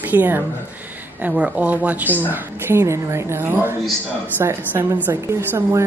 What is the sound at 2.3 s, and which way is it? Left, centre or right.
Speech, right.